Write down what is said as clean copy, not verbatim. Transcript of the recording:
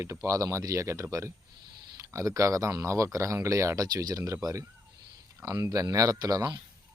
8 பாதை மாதிரியாக கேட்டிருப்பார். அதுக்காக தான் நவ கிரகங்களையே அடைச்சி வச்சுருந்துருப்பார். அந்த நேரத்தில் தான்.